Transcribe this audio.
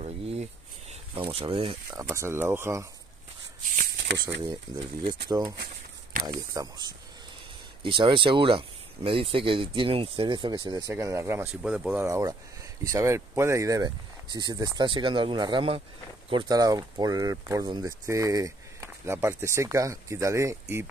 Por aquí vamos a ver, a pasar la hoja, cosa del directo. Ahí estamos. Isabel Segura me dice que tiene un cerezo que se le seca en las ramas, si puede podar ahora. Isabel, puede y debe. Si se te está secando alguna rama, córtala por donde esté la parte seca, quítale y